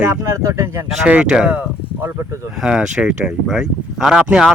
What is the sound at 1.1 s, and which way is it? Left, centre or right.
Speech, centre.